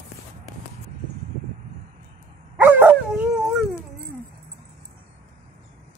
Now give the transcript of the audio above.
(no speech)